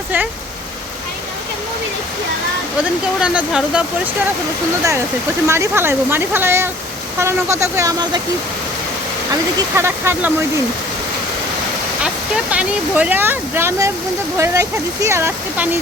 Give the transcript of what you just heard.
আছে। ওদিনকে উড়ানটা ঝাড়ু দেওয়া পরিষ্কার আছে, সুন্দর দেখা গেছে। কইছে মাটি ফালাইবো, মাটি ফালানোর কথা কই আমার কি, আমি যে কি খাটা খাটলাম ওই দিন। আজকে পানি ভরা ড্রামের মধ্যে ভরে রাখা দিছি, আর আজকে পানি।